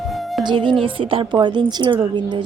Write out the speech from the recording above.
যেদিন এসেছি তার পরের দিন ছিল রবীন্দ্র।